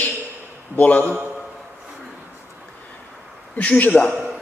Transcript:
Bo'ladi. Uchinchidan,